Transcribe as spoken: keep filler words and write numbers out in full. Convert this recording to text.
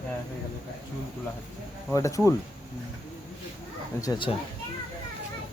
হ্যাঁ, হয়ে গেল। এটা চুল তোলা হচ্ছে। ও, এটা চুল? আচ্ছা আচ্ছা।